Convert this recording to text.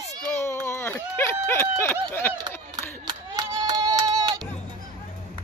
Score!